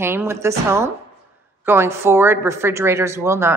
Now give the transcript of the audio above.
Came with this home. Going forward, refrigerators will not